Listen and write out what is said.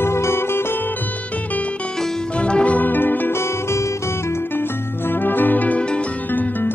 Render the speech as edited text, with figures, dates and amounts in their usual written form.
(no speech)